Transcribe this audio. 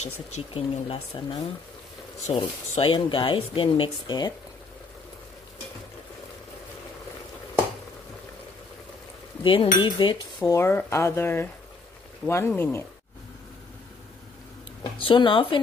Siya sa chicken yung lasa ng salt. So, ayan guys, then mix it. Then leave it for other 1 minute. So now,